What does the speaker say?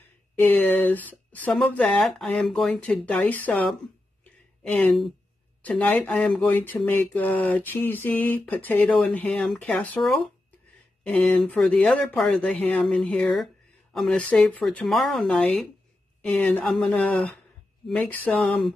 Is some of that I am going to dice up, and tonight I am going to make a cheesy potato and ham casserole. And for the other part of the ham in here, I'm going to save for tomorrow night, and I'm going to make some.